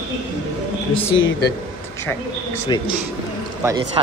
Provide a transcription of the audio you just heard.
You see the track switch, but it's hard.